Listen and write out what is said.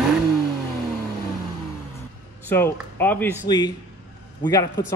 So obviously we got to put some